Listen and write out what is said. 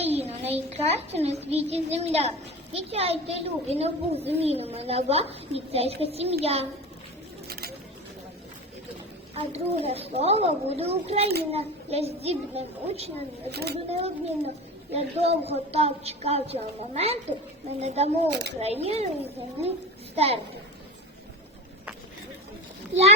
Україна, найкраща на світі земля. Вітайте, любі, нову зміну, ми нова ліцейська сім'я. А друге слово буде Україна. Я здібним учнем не буду неодмінно. Я довго так чекав цього моменту, ми не дамо Україну із землі стерти. Я